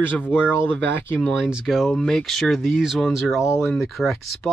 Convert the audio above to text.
Of where all the vacuum lines go, make sure these ones are all in the correct spot.